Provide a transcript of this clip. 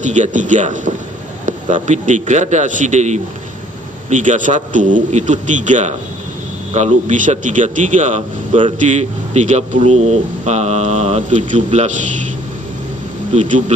33. Tapi degradasi dari Liga 1 itu 3. Kalau bisa 33 berarti 30, 17.